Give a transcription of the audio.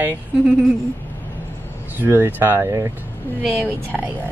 She's really tired. Very tired.